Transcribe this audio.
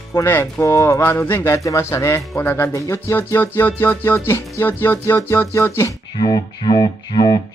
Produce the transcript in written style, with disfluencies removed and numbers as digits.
こうね、こう、前回やってましたね。こんな感じで、よちよちよちよちよちよち、ちよちよちよちよちよち。ちよちよちよ。